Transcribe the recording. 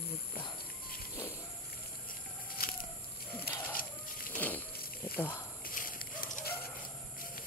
Ito.